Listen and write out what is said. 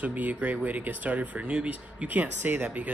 Would be a great way to get started for newbies. You can't say that because